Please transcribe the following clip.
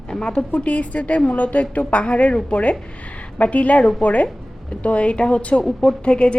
মাধবপুর টি এস্টেটে মূলত একটু পাহাড়ের উপরে বা টিলার উপরে। তো এটা হচ্ছে উপর থেকে যে।